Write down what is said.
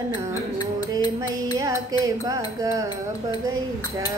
मोरे मैया के बागा बगैचा।